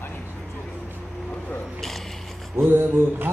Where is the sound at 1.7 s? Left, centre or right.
Centre.